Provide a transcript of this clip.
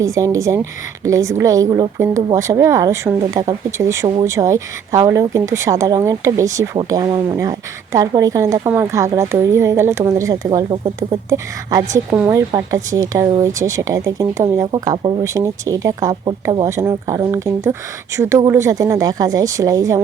Design design লেসগুলো এইগুলো কিন্তু বসাবে, আরও সুন্দর দেখাবে। যদি সবুজ হয় তাহলেও কিন্তু সাদা রঙেরটা বেশি ফোটে আমার মনে হয়। তারপর এখানে দেখো আমার ঘাগরা তৈরি হয়ে গেল তোমাদের সাথে গল্প করতে করতে। আর যে কোমরের পাটটা যেটা রয়েছে সেটাতে কিন্তু আমি দেখো কাপড় বসিয়ে নিচ্ছি। এটা কাপড়টা বসানোর কারণ কিন্তু সুতোগুলো যাতে না দেখা যায়, সেলাই যেমন।